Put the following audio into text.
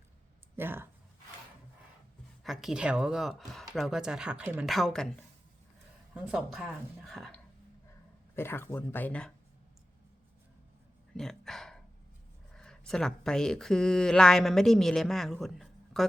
เนี่ยค่ะ ถักกี่แถวก็เราก็จะถักให้มันเท่ากัน ทั้งสองข้างนะคะ ไปถักวนไปนะ เนี่ย สลับไปคือลายมันไม่ได้มีอะไรมากทุกคน ก็